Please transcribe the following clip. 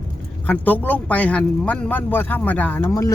คันตกลงไปหั่นมันบ่ธรรมดานะ มัน